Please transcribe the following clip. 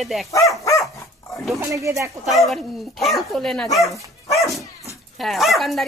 দেখ, দোকানে গিয়ে দেখ কোথাও আবার ঠ্যাং তোলে না যেন। হ্যাঁ, দোকানদারি।